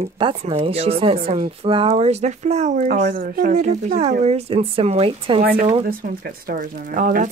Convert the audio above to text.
That's nice. She sent some flowers. They're flowers. Oh, they're little flowers. And some white tinsel. Oh, I know this one's got stars on it. Oh, that's